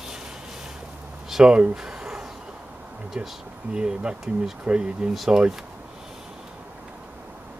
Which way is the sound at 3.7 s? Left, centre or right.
Centre.